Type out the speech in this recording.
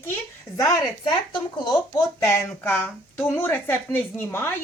За рецептом Клопотенка. Тому рецепт не знімаю.